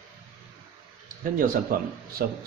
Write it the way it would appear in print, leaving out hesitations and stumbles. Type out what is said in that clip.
Rất nhiều sản phẩm.